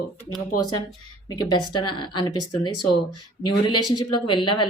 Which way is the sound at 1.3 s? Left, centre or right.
Centre.